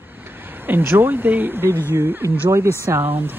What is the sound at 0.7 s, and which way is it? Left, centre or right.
Speech, right.